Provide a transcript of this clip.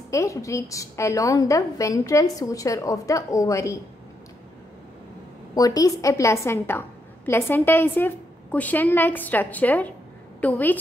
A ridge along the ventral suture of the ovary. What is a placenta? Placenta is a cushion-like structure to which